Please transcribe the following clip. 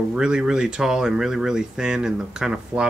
Really, really tall and really, really thin, and the kind of flop.